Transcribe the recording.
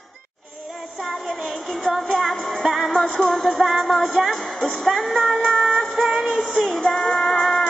Eres alguien en quien confiar, vamos juntos, vamos ya, buscando la felicidad.